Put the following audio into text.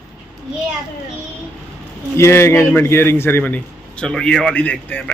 ये आपकी ये एंगेजमेंट की रिंग सेरेमनी। चलो ये वाली देखते हैं।